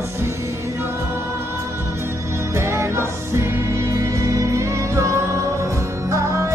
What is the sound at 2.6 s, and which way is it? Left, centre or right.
Music, right.